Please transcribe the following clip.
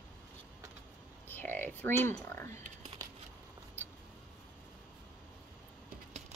Okay, three more.